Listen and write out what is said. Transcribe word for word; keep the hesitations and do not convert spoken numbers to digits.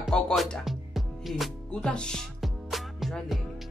Kokota. He, ke utlwa sh. Jwale.